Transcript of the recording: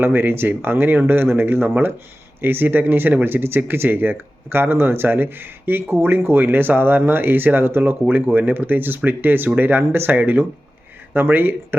വരികയും ചെയ്യും. അങ്ങനെയുണ്ട് എന്നുണ്ടെങ്കിൽ നമ്മൾ AC ടെക്നീഷ്യനെ വിളിച്ചിട്ട് ചെക്ക് ചെയ്യുക. കാരണം എന്താണെന്ന് വെച്ചാൽ ഈ കൂളിംഗ് കോയിലിലെ സാധാരണ AC-യുടെ അകത്തുള്ള കൂളിംഗ് കോയിലിനെ പ്രത്യേകിച്ച് സ്പ്ലിറ്റ് AC-യുടെ രണ്ട് സൈഡിലും നമ്മൾ ഈ